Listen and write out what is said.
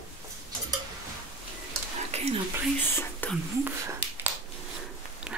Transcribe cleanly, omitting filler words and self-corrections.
Okay, now please don't move.